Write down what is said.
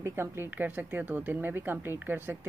भी कंप्लीट कर सकते हो, 2 दिन में भी कंप्लीट कर सकते हो।